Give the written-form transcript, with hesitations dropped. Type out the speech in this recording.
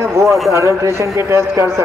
वो अडल्ट्रेशन के टेस्ट कर सकते।